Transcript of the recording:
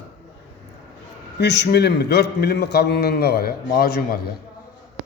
3 milim mi 4 milim mi kalınlığında var ya. Macun var ya.